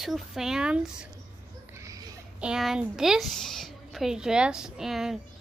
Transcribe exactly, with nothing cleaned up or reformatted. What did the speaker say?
Two fans and this pretty dress and.